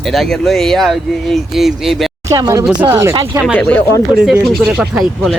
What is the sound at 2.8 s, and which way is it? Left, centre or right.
Speech, right.